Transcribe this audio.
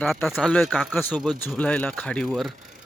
आता चालू आहे काकासोबत झोलायला खाडीवर.